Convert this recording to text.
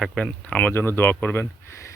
থাকবেন, আমার জন্য দোয়া করবেন।